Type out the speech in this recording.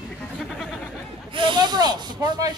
If you're a liberal, support my